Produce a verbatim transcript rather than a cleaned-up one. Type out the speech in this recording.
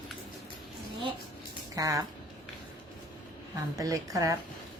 อันนี้ ครับ ทำไปเลยครับ